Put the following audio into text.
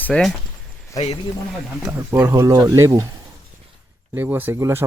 আছে। ভাই এদিকে মনে হয় ধান। তারপর হলো লেবু, লেবু আছে, এগুলো সব।